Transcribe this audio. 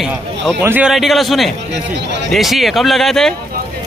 और कौन सी वैरायटी का लहसुन है? देसी। देसी है। कब लगाए थे?